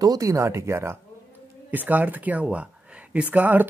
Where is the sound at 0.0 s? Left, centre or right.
Right.